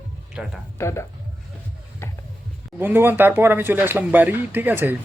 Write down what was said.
Tata. Tata. বন্ধুগণ, তারপর আমি চলে আসলাম বাড়ি, ঠিক আছে।